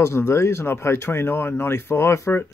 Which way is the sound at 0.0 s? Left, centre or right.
Left.